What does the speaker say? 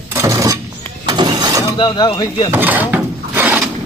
দাও দাও দাও, হয়ে গেছে, দাও।